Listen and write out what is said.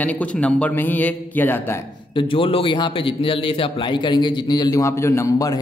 यानी कुछ नंबर में ही ये किया जाता है। तो जो लोग यहाँ पे जितनी जल्दी इसे अप्लाई करेंगे, जितनी जल्दी वहाँ पे जो नंबर है।